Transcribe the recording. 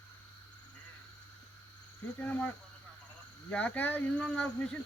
ಸೂಚನೆ ಮಾಡಿ ಯಾಕೆ ಇನ್ನೊಂದು ನಾಲ್ಕು ಮಿಷಿನ್.